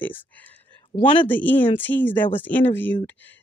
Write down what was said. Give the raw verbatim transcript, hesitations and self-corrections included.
this. One of the E M Ts that was interviewed